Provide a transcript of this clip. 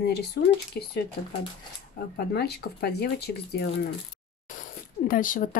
Рисуночки, все это под мальчиков, под девочек сделано. Дальше вот.